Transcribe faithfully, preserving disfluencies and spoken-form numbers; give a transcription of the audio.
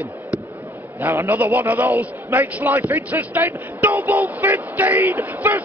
Now another one of those makes life interesting. Double fifteen for